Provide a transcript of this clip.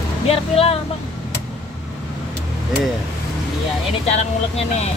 Biar viral, Bang. Iya. Iya, ini cara nguleknya nih.